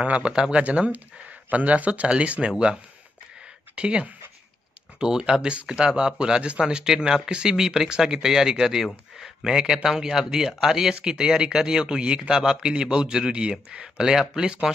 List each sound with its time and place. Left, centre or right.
0.0 s speech: centre
3.7 s speech: centre